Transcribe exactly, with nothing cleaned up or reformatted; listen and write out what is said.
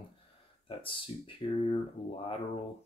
That superior lateral.